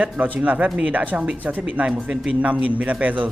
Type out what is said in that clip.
Đó chính là Redmi đã trang bị cho thiết bị này một viên pin 5000 mAh.